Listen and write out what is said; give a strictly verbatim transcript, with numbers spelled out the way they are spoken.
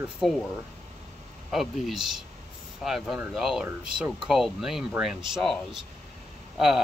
Or four of these five hundred dollar so-called name brand saws. Uh,